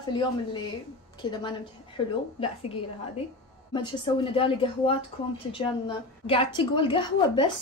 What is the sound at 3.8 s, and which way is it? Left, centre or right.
A woman's voice, centre.